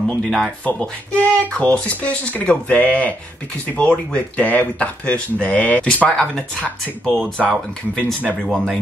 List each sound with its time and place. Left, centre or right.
0.0 s speech: centre
0.7 s speech: centre